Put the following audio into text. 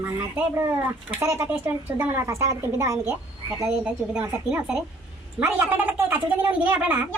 మనమైతే ఇప్పుడు ఒకసారి ఎట్లా టేస్ట్ చూద్దాం మనం. ఫస్ట్ టైం అయితే తినిపిద్దాం ఆమెకి, ఎట్లా తింటుంది చూపిద్దాం. ఒకసారి తిని ఒకసారి. మరి ఎట్లా ఖచ్చితంగా తినే తినే ఎప్పుడైనా?